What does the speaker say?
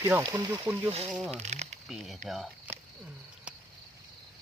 พี่น้อง คุณอยู่ คุณอยู่ โอ้ ปีเดียว